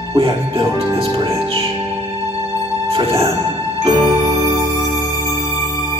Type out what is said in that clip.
We have built this bridge for them.